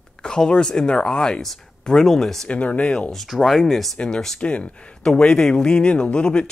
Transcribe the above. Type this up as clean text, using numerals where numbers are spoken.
Colors in their eyes, brittleness in their nails, dryness in their skin, the way they lean in a little bit